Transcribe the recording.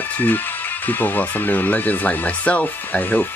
To people who are summoning on Legends like myself. I hope.